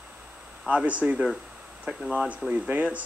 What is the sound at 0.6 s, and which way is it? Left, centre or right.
Speech, right.